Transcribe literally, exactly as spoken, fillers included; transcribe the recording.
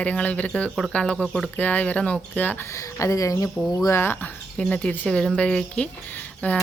കാര്യങ്ങൾ ഇവർക്ക് കൊടുക്കാനുള്ളതൊക്കെ കൊടുക്കുക, ഇവരെ നോക്കുക, അത് കഴിഞ്ഞ് പോവുക. പിന്നെ തിരിച്ച് വരുമ്പോഴേക്ക്.